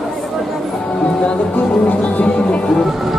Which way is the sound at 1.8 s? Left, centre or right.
Left.